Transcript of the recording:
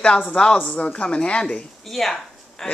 $1,000 is going to come in handy. Yeah.